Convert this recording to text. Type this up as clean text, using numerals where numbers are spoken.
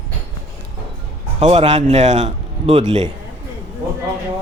સવાર સાંજ દૂધ લે.